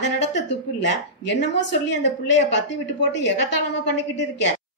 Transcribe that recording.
அதை நடத்த துப்பு இல்ல. என்னமோ சொல்லி அந்த புள்ளைய பத்தி விட்டு போட்டு எகத்தாளமா பண்ணிக்கிட்டு இருக்க.